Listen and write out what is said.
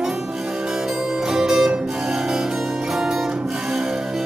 (no speech)